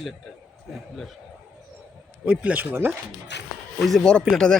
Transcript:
ওই পিলার সোজা না, ওই যে বড় পিলারটা।